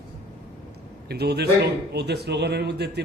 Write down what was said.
কিন্তু ওদের স্লোগানের মধ্যে।